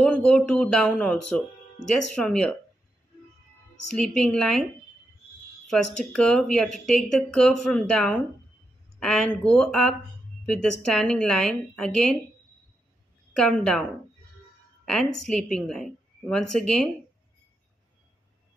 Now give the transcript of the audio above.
Don't go too down also, just from here. Sleeping line, first curve, you have to take the curve from down and go up with the standing line, again come down and sleeping line. Once again.